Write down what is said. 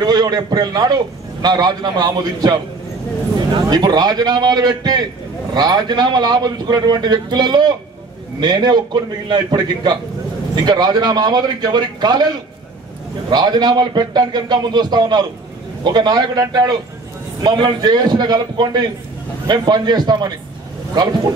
27 April నాడు నా రాజీనామా ఆమోదించారు. ఇప్పుడు రాజీనామాలు పెట్టి రాజీనామాలు ఆమోదించుకున్నటువంటి వ్యక్తులలో నేనే ఒక్కరు మిగిలిన ఇప్పటికి ఇంకా రాజీనామా ఆమోదం ఇంకెవరికి కాలేదు. రాజీనామాలు పెట్టడానికి ఇంకా ముందు వస్తా ఉన్నారు. ఒక నాయకుడు అంటాడు, మమ్మల్ని జేఏసీలో కలుపుకోండి, మేము పనిచేస్తామని. కలుపుకుంటాం.